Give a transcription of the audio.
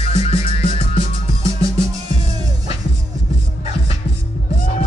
(no speech)